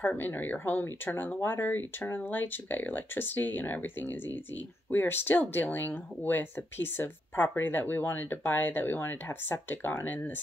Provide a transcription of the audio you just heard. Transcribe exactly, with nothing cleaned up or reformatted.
Apartment or your home, you turn on the water, you turn on the lights, you've got your electricity, you know, everything is easy. We are still dealing with a piece of property that we wanted to buy that we wanted to have septic on, and the